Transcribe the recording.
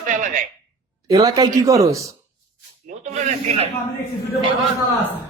এলাকায়। এলাকায় কি করস? নতুন।